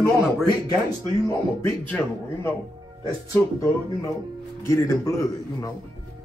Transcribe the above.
You know I'm a big gangster, you know I'm a big general, you know. That's Took Thug, you know. Get it in blood, you know.